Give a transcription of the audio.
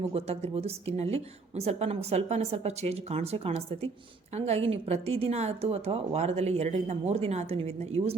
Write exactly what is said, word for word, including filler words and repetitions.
ಗೊತ್ತಾಗ್ತಿರ್ಬೋದು, ಸ್ಕಿನ್ನಲ್ಲಿ ಒಂದು ಸ್ವಲ್ಪ ನಮಗೆ ಸ್ವಲ್ಪನೇ ಸ್ವಲ್ಪ ಚೇಂಜ್ ಕಾಣಿಸೇ ಕಾಣಿಸ್ತೈತಿ. ಹಾಗಾಗಿ ನೀವು ಪ್ರತಿದಿನ ಆಯಿತು ಅಥವಾ ವಾರದಲ್ಲಿ ಎರಡರಿಂದ ಮೂರು ದಿನ ಆಯಿತು ನೀವು ಇದನ್ನ ಯೂಸ್.